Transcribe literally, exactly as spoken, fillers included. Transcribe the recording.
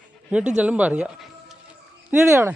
വീട്ടിൽ ചെല്ലുമ്പോൾ അറിയാം. നീ അവിടെ.